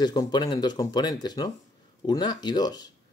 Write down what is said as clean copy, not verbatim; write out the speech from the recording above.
Se descomponen en dos componentes, ¿no? Una y dos.